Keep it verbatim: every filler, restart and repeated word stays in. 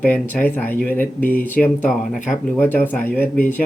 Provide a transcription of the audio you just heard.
เป็นใช้สาย USB เชื่อมต่อนะครับ หรือว่าจะเอาสาย USB เชื่อม